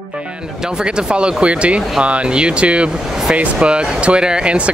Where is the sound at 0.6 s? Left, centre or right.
Centre.